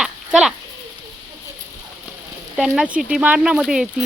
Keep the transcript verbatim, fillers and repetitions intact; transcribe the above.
चला. त्यांना शिटी मार ना, मध्ये येतील.